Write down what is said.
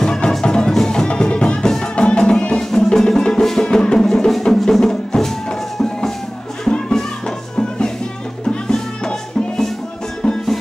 (no speech)